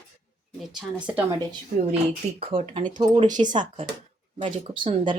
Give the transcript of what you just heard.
म्हणजे छान असं टमाट्याची प्युरी, तिखट आणि थोडीशी साखर. भाजी खूप सुंदर.